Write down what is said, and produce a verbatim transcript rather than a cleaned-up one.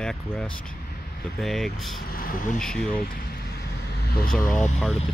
Backrest, the bags, the windshield, those are all part of the